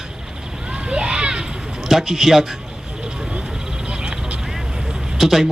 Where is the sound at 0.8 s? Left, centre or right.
Right.